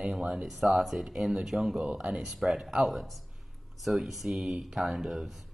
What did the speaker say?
Mainland, it started in the jungle and it spread outwards. So you see kind of